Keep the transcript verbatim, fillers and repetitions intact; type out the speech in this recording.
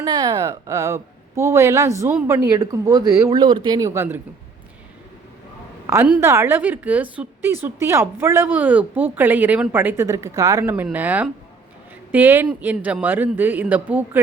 பூவையெல்லாம் zoom பண்ணி எடுக்கும்போது உள்ளே ஒரு தேனி உட்காந்துருக்கு. அந்த அளவிற்கு சுற்றி சுற்றி அவ்வளவு பூக்களை இறைவன் படைத்ததற்கு காரணம் என்ன? தேன் என்ற மருந்து இந்த பூக்கள்.